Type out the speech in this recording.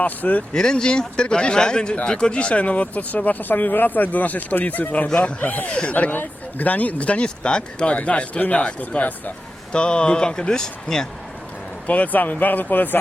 Lasy. Jeden dzień, tylko dzisiaj? Tak, na jeden dzień, tylko dzisiaj, no bo to trzeba czasami wracać do naszej stolicy, prawda? Ale Gdańsk, tak? Tak, Gdańsk, Trójmiasto, tak. To... Był pan kiedyś? Nie. Polecamy, bardzo polecamy.